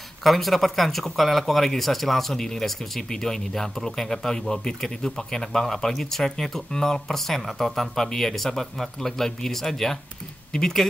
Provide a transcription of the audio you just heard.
Kalian bisa dapatkan, cukup kalian lakukan registrasi langsung di link deskripsi video ini. Dan perlu kalian ketahui bahwa Bitget itu pakai enak banget, apalagi trade-nya itu 0% atau tanpa biaya. Di saat lagi biris aja. Di Bitget.